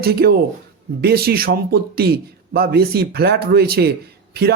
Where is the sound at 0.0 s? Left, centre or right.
Right.